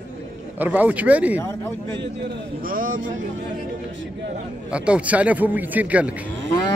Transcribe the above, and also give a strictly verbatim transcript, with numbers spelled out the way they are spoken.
أربعة وثمانين. عطاو تسعة آلاف ومئتين قال لك.